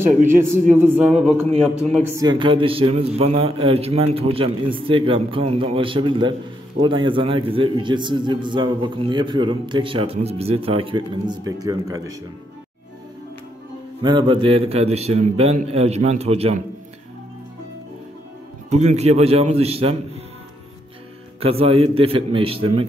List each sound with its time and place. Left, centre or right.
0.3 s a man's voice: centre
2.1 s a man's voice: centre
14.0 s a man's voice: centre
18.7 s a man's voice: right
21.4 s a man's voice: right